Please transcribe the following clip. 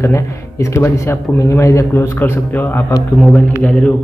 करना है। इसके बाद इसे आपको मिनिमाइज या क्लोज कर सकते हो। आप आपके मोबाइल की गैलरी।